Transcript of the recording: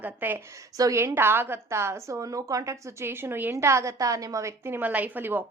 ಆಗತ್ತೆ? So end ಆಗತ್ತಾ? So no contact situation end ಆಗತ್ತಾ? ನಿಮ್ಮ ವ್ಯಕ್ತಿ ನಿಮ್ಮ ಲೈಫಲ್ಲಿ?